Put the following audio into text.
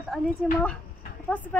अहिले चाहिँ म पशुपति।